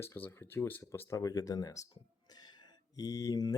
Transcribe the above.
Різко захотілося поставити 1С. І не